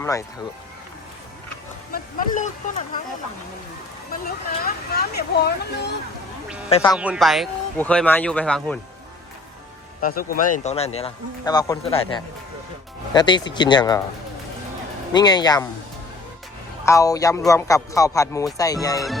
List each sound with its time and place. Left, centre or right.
0.0 s speech: centre
1.9 s speech: left
4.6 s speech: left
6.7 s speech: centre
6.9 s speech: centre
10.0 s speech: left
15.1 s speech: centre
16.8 s speech: centre